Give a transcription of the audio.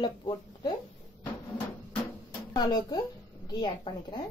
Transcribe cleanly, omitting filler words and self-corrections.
போட்டுட்டு அளவுக்கு key add பண்ணிக்கிறேன்.